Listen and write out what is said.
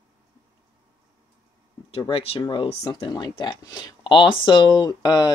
Direction rose, something like that. Also,